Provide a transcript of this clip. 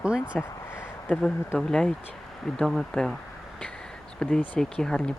Микулинцях, де виготовляють відоме пиво. Ось подивіться, які гарні.